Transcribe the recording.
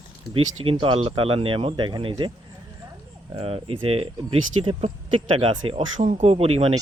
বৃষ্টি কিন্তু আল্লাহ তাআলার নিয়ামত। দেখেন এই যে বৃষ্টিতে প্রত্যেকটা গাছে অসংখ্য পরিমাণে।